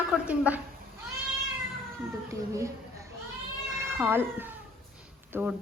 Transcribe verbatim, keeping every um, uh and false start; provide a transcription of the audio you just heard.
ಕೊಡ್ತೀನಿ ಬಾ. ಇದು ಟಿ ವಿ, ಹಾಲ್ ದೊಡ್ಡ.